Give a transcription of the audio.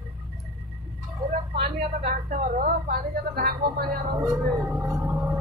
ପୁରା ପାନି ତ ଢାଙ୍କତେ ପାର, ପାନି ଯେତେ ଢାଙ୍କବ ପାନି ଆର।